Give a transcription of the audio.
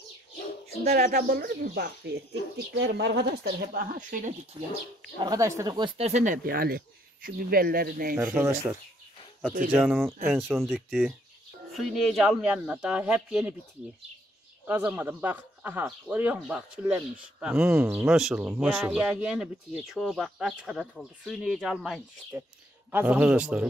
Şunlar adam olur mu bak bir. Diktiklerim arkadaşlar hep aha şöyle dikiyor. Arkadaşlara göstersene bir Ali. Şu biberleri ne Arkadaşlar Hatice Hanım'ın en son diktiği. Suyu iyice almayanla daha hep yeni bitiyor. Kazamadım bak. Aha görüyor musun bak çillenmiş bak. Maşallah maşallah. Ya yeni bitiyor. Çoğu bak kaç kanat oldu. Suyunu iyice almayın işte. Arkadaşlar.